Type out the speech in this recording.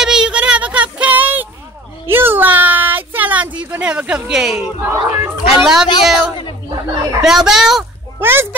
Baby, you gonna have a cupcake? You lied. Tell Auntie you're gonna have a cupcake. I love you. Belle Belle? Where's